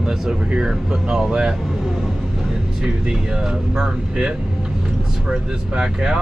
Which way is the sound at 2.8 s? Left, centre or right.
Centre.